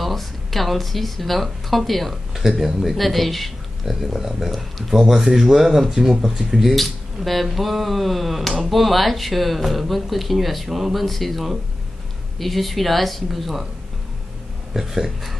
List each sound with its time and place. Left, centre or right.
0.0 s speech: centre
6.7 s speech: centre
14.7 s speech: centre